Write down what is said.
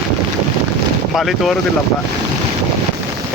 ಬಲಿ ತೋರುದಿಲ್ಲಪ್ಪ.